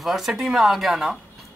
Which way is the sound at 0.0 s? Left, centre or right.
Centre.